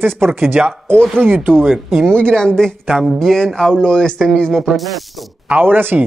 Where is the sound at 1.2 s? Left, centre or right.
Right.